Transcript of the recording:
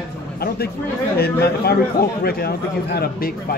I don't think, if I recall correctly, I don't think you've had a big fight.